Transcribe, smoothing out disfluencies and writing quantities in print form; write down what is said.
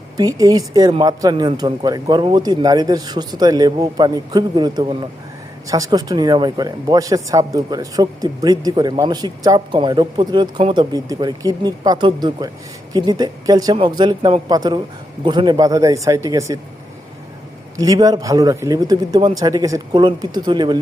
PH এর মাত্রা নিয়ন্ত্রণ করে। গর্ভবতী নারীদের সুস্থতায় লেবু পানি খুবই গুরুত্বপূর্ণ। শ্বাসকষ্ট নিরাময় করে, বয়সের ছাপ দূর করে, শক্তি বৃদ্ধি করে, মানসিক চাপ কমায়, রোগ প্রতিরোধ ক্ষমতা বৃদ্ধি করে, কিডনির পাথর দূর করে। কিডনিতে ক্যালসিয়াম অক্সালেট নামক পাথর গঠনে বাধা দেয় citric acid. Liver ভালো রাখে। লেবুতে বিদ্যমান citric acid colon, পিত্তথলি এবং